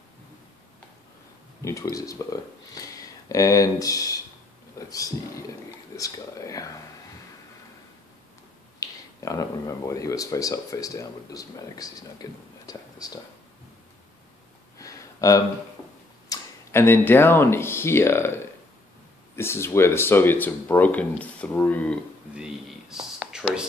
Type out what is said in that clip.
New tweezers, by the way. And let's see, this guy. I don't remember whether he was face up, face down, but it doesn't matter because he's not getting attacked this time. And then down here, this is where the Soviets have broken through the trace.